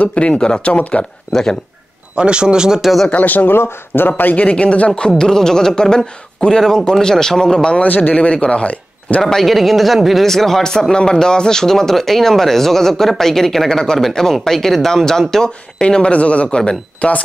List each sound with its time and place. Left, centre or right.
0.0 s speech: left
1.3 s speech: centre
2.1 s speech: centre
3.1 s speech: left
4.2 s speech: left
4.5 s speech: left
7.8 s speech: left
9.2 s speech: centre; by 17.2 s left